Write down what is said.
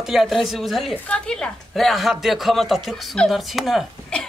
बतियाइत रहै से बुझलियै? कथी ला? रे अहाँ देखऽ में ततेक सुन्दर छी ना।